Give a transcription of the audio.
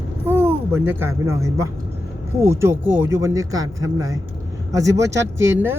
โอ้บรรยากาศพี่น้องเห็นปะ ผู้โจโกอยู่บรรยากาศทำไหน อาจสิบ่ชัดเจนเด้อ